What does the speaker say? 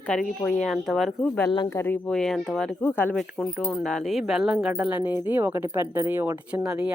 కరిగిపోయేంత వరకు, బెల్లం కరిగిపోయేంత వరకు కలబెట్టుకుంటూ ఉండాలి. బెల్లం గడ్డలు అనేది ఒకటి పెద్దది, ఒకటి చిన్నది.